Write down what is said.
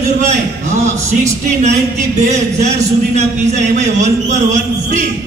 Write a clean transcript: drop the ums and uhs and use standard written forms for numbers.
ભાઈ, 69 થી 2000 સુધીના પીઝા, એમાંય 1 પર 1 ફ્રી.